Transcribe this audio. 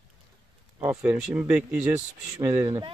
Aferin. Şimdi bekleyeceğiz pişmelerini.